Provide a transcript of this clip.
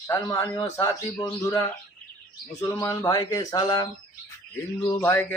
সম্মানীয় সাথী বন্ধুরা, মুসলমান ভাইকে সালাম, হিন্দু ভাইকে।